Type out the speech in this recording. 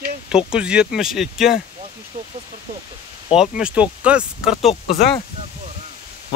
972 69 49. 69 49 ha?